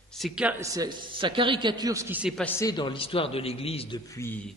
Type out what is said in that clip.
Ça caricature ce qui s'est passé dans l'histoire de l'Église depuis